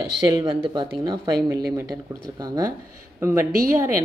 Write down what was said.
Shell வந்து பார்த்திங்கன்னா 5 millimetre கொடுத்துருக்காங்க. நம்ம டிஆர்.